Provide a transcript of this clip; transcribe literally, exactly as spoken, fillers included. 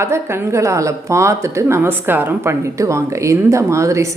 அதை கண்களால் பார்த்துட்டு நமஸ்காரம் பண்ணிட்டு வாங்க. இந்த மாதிரி.